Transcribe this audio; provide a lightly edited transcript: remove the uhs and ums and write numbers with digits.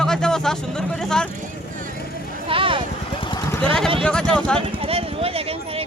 করে দেবো স্যার, সুন্দর করে স্যার। ভিতরে আছে, ভিডিও করে দেবো স্যার। ওই দেখেন স্যার।